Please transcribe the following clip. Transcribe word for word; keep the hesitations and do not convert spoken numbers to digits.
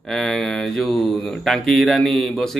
ଯେଉଁ ଟାଙ୍କି ଇରାନୀ ବସି।